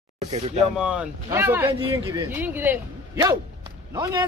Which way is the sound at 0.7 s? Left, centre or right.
Centre.